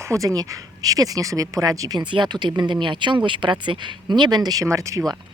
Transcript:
Chłodzenie świetnie sobie poradzi, więc ja tutaj będę miała ciągłość pracy, nie będę się martwiła.